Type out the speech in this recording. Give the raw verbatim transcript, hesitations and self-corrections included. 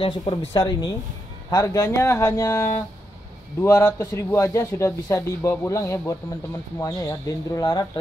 Yang super besar ini harganya hanya dua ratus ribu aja sudah bisa dibawa pulang ya buat teman-teman semuanya ya. Dendro larat.